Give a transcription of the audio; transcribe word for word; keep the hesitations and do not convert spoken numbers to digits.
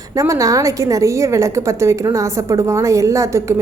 நம்ம நாளைக்கு நிறைய விளக்கு பற்ற வைக்கணும்னு ஆசைப்படுவோம். ஆனால் எல்லாத்துக்குமே.